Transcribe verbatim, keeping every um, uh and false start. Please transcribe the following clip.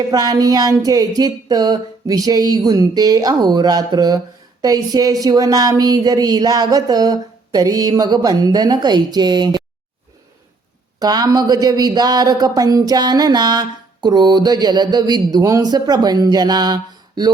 प्राणियांचे चित्त विषयी गुंते अहोरात्र. तैसे शिवनामी जरी लागत तरी मग बंधन कैचे. कामगज विदारक पंचानना, क्रोध जलद विध्वंस प्रभंजना.